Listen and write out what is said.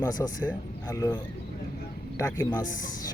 মাছ আছে, আলো টাকি মাছ।